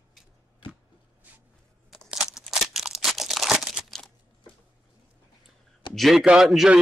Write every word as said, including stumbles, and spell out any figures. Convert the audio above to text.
Jake Oettinger.